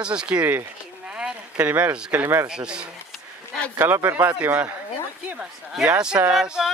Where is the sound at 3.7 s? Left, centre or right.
Right.